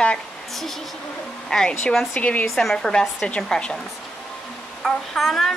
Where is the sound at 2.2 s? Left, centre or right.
Left.